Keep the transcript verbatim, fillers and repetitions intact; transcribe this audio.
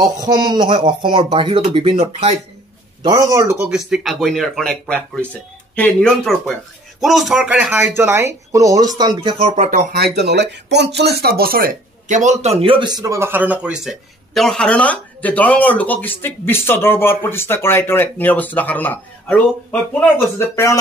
অসম নহয়, অসমৰ বাহিৰতো বিভিন্ন ঠাইত দৰঙৰ লোককৃষ্টিক আগুৱাই নিয়াৰ কাৰণে এক প্ৰয়াস কৰিছে। সেই নিৰন্তৰ প্ৰয়াস, কোনো চৰকাৰী সাহায্য নাই, কোনো অনুষ্ঠান বিশেষৰ পৰা তেওঁ সাহায্য নলয়। পঞ্চল্লিছটা বছৰে কেৱল তেওঁ নিৰৱচ্ছিন্নভাৱে সাধনা কৰিছে। তেওঁৰ সাধনা যে দৰঙৰ লোককৃষ্টিক বিশ্ব দৰবাৰত প্ৰতিষ্ঠা কৰাই তেওঁৰ এক নিৰৱচ্ছিন্ন সাধনা। আৰু মই পুনৰ কৈছো যে প্ৰেৰণা।